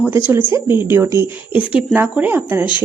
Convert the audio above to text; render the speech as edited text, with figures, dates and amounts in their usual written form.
হতে চলেছে। ভিডিওটি স্কিপ না করে আপনারা।